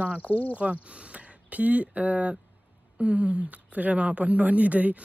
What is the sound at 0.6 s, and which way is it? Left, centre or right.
Speech, right.